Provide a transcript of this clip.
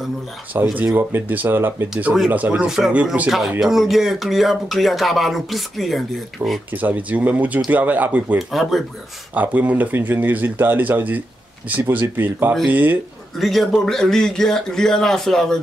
Dola. Sa vle di w ap met 200 dola, l ap met 200 dola, sa vle di pou repouse maji a. Pou nou gen kliyan, pou kliyan ka ba nou plis kliyan dèyè toujou. Ok, sa vle di ou menm ou di ou travay apre prèv. Apre prèv. Apre moun nan fin jwenn rezilta li, sa vle di li sipoze peye. Li pa peye. Li gen pwoblèm, li an afè avèk.